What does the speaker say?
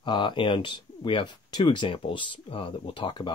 And we have two examples that we'll talk about.